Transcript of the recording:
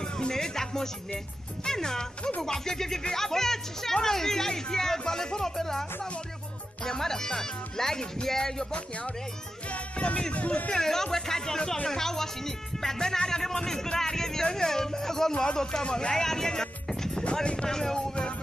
Imẹ vbe da agbọn yi nẹ. Ẹna, u gbe wa vie, vie, vie, vie. Abeg, ṣiṣẹ́ na fi ya idea. Gbalẹ phone ọbẹ ra, sa lọ rhie phone. Mẹ ma understand. Like, vie, your body already. Mommy is good. No we ka just so we ka wash ni. Gbàgbé na rí ọdẹ mommy is good, a rí mi. Ẹ gọ nu ado tama. Ya, ya rí mi. Ọdí ma.